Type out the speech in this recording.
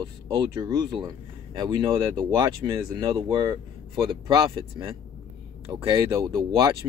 O Jerusalem. And we know that the watchman is another word for the prophets, man. Okay, the watchman.